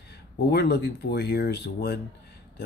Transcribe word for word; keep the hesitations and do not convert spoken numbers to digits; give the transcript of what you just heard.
What we're looking for here is the one that